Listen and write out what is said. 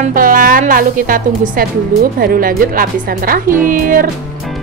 Pelan-pelan, lalu kita tunggu set dulu, baru lanjut lapisan terakhir.